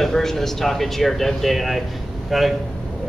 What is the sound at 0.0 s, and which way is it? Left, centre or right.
Speech, centre.